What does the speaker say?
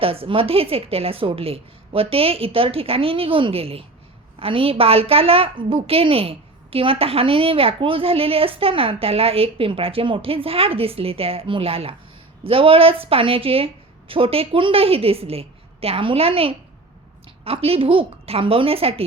मध्येच एकट्याला सोडले व ते इतर ठिकाणी निघून गेले. आणि बालकाला भुकेने किंवा तहानेने व्याकुळ झालेले असताना त्याला एक पिंपळाचे मोठे झाड दिसले. त्या मुलाला जवळच पाण्याचे छोटे कुंडही दिसले. त्या मुलाने आपली भूक थांबवण्यासाठी.